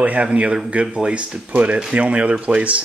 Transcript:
Really have any other good place to put it. The only other place